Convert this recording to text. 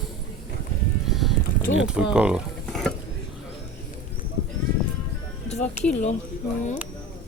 To nie twój kolor. 2 kilo.